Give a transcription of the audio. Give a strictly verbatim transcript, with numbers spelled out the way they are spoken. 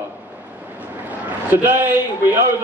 Today we owe